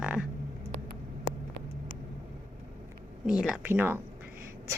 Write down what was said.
นี่แหละพี่น้อง